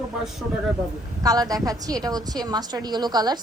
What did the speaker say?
500 টাকায় পাবে। কালার দেখাচ্ছি, এটা হচ্ছে mustard yellow colour.